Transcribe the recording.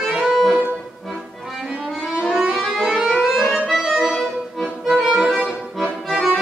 (no speech)